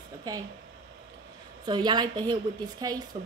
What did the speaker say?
Okay? So y'all like to help with this case for